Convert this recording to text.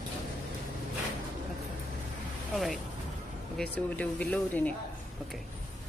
Okay. All right. Okay, so they will be loading it. Okay.